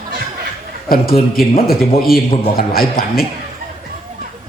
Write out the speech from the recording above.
คันกลืนกินมันก็สิบ่อิ่ม เพิ่นบอกกันหลายปานนี้